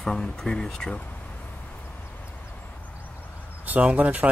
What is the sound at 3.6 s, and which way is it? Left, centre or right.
Speech, right.